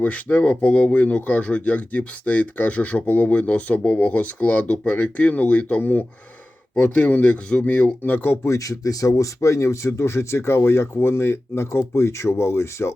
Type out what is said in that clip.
Вишневе. Половину, кажуть, як Deep State каже, що половину особового складу перекинули, і тому противник зумів накопичитися в Успенівці. Дуже цікаво, як вони накопичувалися.